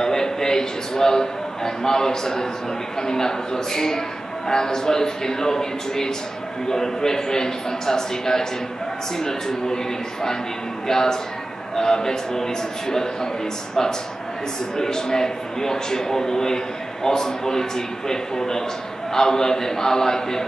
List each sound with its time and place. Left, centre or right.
0.0 s a man's voice: centre
10.9 s a man's voice: centre
14.8 s a man's voice: left